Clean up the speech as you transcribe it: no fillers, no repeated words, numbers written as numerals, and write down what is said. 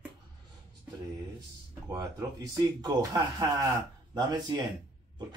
3, 4 y 5. ¡Ja, ja! Dame 100. Porque